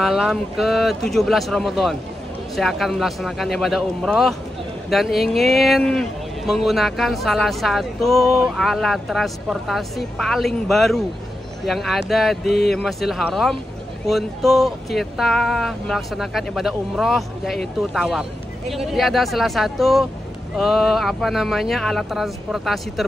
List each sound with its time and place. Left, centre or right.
0.0 s speech: centre